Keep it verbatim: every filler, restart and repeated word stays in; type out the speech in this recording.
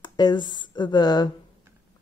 is the